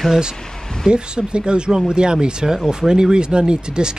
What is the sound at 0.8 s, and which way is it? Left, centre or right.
Speech, centre.